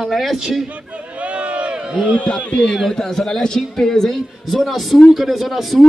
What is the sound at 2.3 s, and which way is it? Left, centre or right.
Speech, left.